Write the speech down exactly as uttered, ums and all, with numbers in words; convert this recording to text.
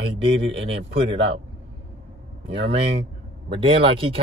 He did it and then put it out. You know what I mean? But then, like, he came.